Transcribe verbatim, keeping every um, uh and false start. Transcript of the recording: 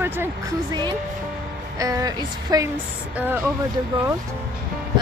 Georgian cuisine uh, is famous uh, over the world.